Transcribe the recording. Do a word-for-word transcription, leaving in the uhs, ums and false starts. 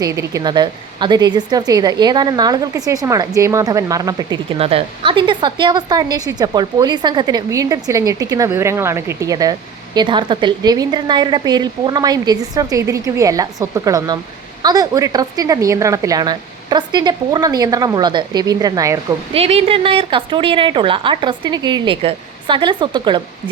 ചെയ്തിരിക്കുന്നത്. അത് രജിസ്റ്റർ ചെയ്ത് ഏതാനും നാളുകൾക്ക് ശേഷമാണ് ജയമാധവൻ മരണപ്പെട്ടിരിക്കുന്നത്. അതിന്റെ സത്യാവസ്ഥ അന്വേഷിച്ചപ്പോൾ പോലീസ് സംഘത്തിന് വീണ്ടും ചില ഞെട്ടിക്കുന്ന വിവരങ്ങളാണ് കിട്ടിയത്. യഥാർത്ഥത്തിൽ രവീന്ദ്രൻ നായരുടെ പേരിൽ പൂർണ്ണമായും രജിസ്റ്റർ ചെയ്തിരിക്കുകയല്ല സ്വത്തുക്കളൊന്നും. അത് ഒരു ട്രസ്റ്റിന്റെ നിയന്ത്രണത്തിലാണ്. ട്രസ്റ്റിന്റെ പൂർണ്ണ നിയന്ത്രണമുള്ളത് രവീന്ദ്രൻ നായർക്കും. രവീന്ദ്രൻ നായർ കസ്റ്റോഡിയനായിട്ടുള്ള ആ ട്രസ്റ്റിന് കീഴിലേക്ക് സകല സ്വത്തുക്കളും.